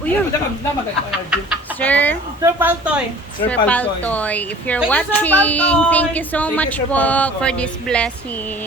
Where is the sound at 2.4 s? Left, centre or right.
Centre.